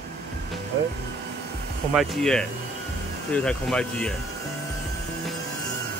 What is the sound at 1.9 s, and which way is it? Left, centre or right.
Speech, centre.